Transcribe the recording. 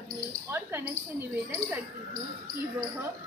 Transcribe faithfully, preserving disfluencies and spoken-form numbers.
और कनक से निवेदन करती हूँ कि वह।